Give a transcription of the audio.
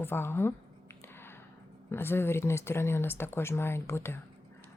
Увагу! З виворітної сторони у нас також мають бути.